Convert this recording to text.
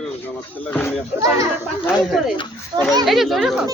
আমার ছেলেকে নিয়ে আসতে পারি। এই যে ধরে রাখো।